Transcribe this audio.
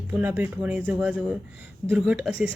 पुन्हा भेट होणे जवळजवळ दुर्घट असे.